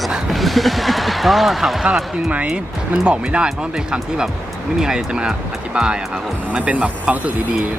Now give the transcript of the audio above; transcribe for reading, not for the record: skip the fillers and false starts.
ก็ถามว่าคลั่งรักจริงไหม มันบอกไม่ได้เพราะมันเป็นคำที่แบบไม่มีอะไรจะมาอธิบายอะครับผม มันเป็นแบบความรู้สึกดี